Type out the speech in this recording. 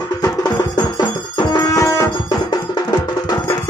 (no speech)